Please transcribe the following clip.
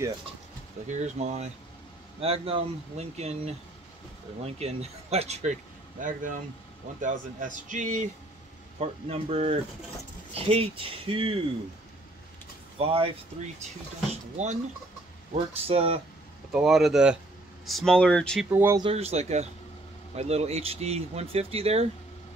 Gift. So here's my Magnum Lincoln, or Lincoln Electric Magnum 1000 SG, part number K2532-1. Works with a lot of the smaller, cheaper welders, like my little HD 150 there.